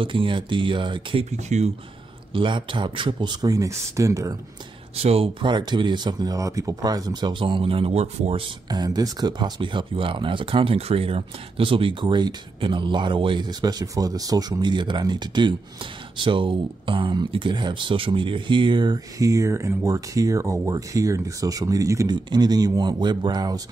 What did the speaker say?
Looking at the KPQ laptop triple screen extender. So productivity is something that a lot of people pride themselves on when they're in the workforce, and this could possibly help you out. Now, as a content creator, this will be great in a lot of ways, especially for the social media that I need to do. So you could have social media here, here, and work here, or work here and do social media. You can do anything you want, web browse.